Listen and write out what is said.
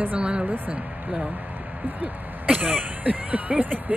Doesn't want to listen. No. I don't.